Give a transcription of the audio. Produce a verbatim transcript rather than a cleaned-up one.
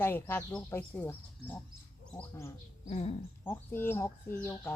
ได้คักอยู่ไปซื้อหกหกห้า อืม หกสี่หกสี่อยู่กับ